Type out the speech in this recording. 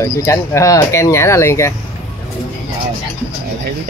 Chú Chánh, Ken nhảy ra liền kìa.